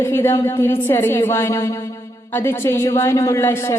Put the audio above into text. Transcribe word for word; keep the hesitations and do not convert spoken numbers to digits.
ഹിതം തിരിച്ചറിയുവാനും അത് ചെയ്യുവാനുമുള്ള.